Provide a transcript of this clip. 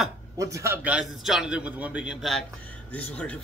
What's up, guys? It's Jonathan with One Big Impact. Just wanted to